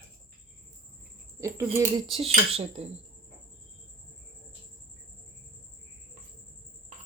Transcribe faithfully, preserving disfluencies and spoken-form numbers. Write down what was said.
একটু দিয়ে দিচ্ছি সর্ষে তেল।